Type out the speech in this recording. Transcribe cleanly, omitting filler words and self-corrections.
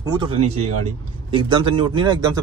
Smooth उठनी चाहिए गाड़ी, एकदम से नहीं उठनी ना, एकदम से।